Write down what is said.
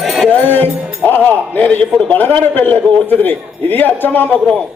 ఆహా, నేను ఇప్పుడు బనగానపల్లెకు వచ్చింది. ఇది అచ్చమాంబ గృహం.